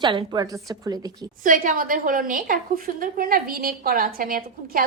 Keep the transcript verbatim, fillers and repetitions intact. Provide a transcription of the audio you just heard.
চলেন পুরো ড্রেসটা খুলে দেখি। সো এটা আমাদের হলো নেক, আর খুব সুন্দর করে না ভি নেক করা আছে। আমি এতক্ষণ খেয়াল।